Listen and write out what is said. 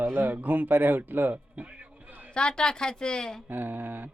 হলো, ঘুম পাড়ে উঠলো। চাটা খাইছে। হ্যাঁ।